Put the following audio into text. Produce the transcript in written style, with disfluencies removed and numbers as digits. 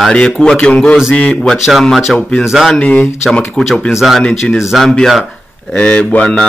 Aliyekuwa kiongozi wa chama cha upinzani, chama kikuu cha upinzani nchini Zambia, Bwana.